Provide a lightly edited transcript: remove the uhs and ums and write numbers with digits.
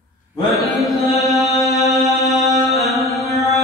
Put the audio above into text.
وإذا.